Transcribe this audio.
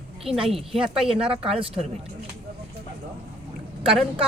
की नाही हे आता येणारा काळच ठरवेल. कारण का?